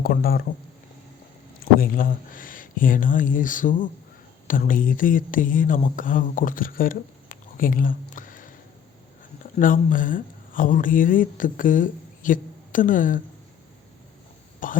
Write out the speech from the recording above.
கொண்டாடுறோம். ஓகேங்களா? ஏன்னா இயேசு தன்னுடைய இதயத்தையே நமக்காக கொடுத்துருக்காரு. ஓகேங்களா? நாம் அவருடைய இதயத்துக்கு எத்தனை